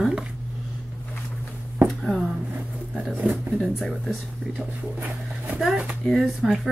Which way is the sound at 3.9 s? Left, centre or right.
Centre.